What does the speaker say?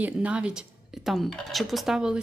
Навіть там чи поставили.